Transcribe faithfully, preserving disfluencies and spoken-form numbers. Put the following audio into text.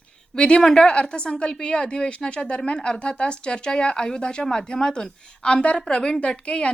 विधिमंडळ अर्थसंकल्पीय अधिवेशनाच्या दरम्यान अर्धा तास चर्चा या आयुधाच्या माध्यमातून आमदार प्रवीण दटके यांनी.